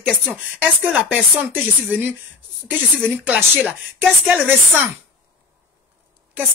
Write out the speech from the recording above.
Questions. Est-ce que la personne que je suis venu clasher là, qu'est-ce qu'elle ressent? Qu'est-ce